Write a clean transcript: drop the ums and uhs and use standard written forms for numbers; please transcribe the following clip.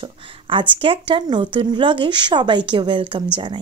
আজকে একটা নতুন ব্লগে সবাইকে welcome জানাই।